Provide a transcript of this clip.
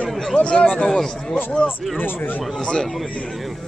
مازال ما طولوا. مازال.